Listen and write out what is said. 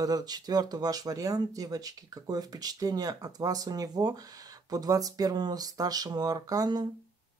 Этот четвертый ваш вариант, девочки. Какое впечатление от вас у него по 21-му старшему аркану?